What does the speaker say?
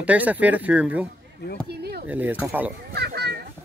Terça-feira firme, viu? Beleza, então falou.